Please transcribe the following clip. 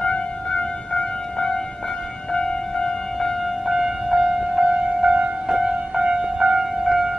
(no speech)